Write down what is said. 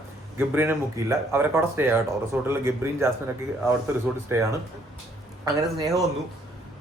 ഗബ്രീനെ മുക്കിയില്ല. അവരൊക്കെ അവിടെ സ്റ്റേ കേട്ടോ. റിസോർട്ടിൽ ഗബ്രീൻ ജാസ്മിനൊക്കെ അവിടുത്തെ റിസോർട്ടിൽ സ്റ്റേ ആണ്. അങ്ങനെ സ്നേഹം വന്നു.